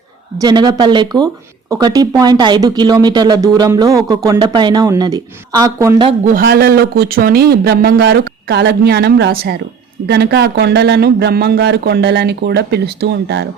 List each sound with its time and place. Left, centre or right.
0.4 s speech: centre
6.2 s a man's voice: right